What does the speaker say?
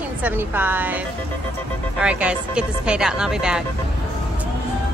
$75. All right, guys, get this paid out and I'll be back.